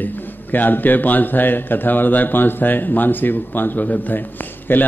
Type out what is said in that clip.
કે આરતી 5 થાય, કથા વાર્તા 5 થાય, માનસિક 5 વખત થાય. એટલે.